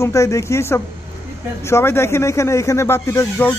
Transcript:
রুমটাই দেখি সবাই দেখেন, এখানে বাতিটা।